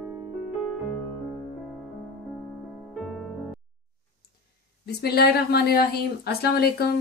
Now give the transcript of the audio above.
बिस्मिल्लाहिर्रहमानिर्रहीम। अस्सलाम वालेकुम।